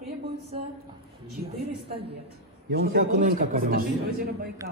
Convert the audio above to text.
Требуется 400 лет. 400年かかります。 Озеро Байкал.